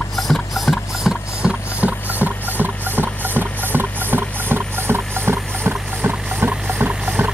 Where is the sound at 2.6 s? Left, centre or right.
Right.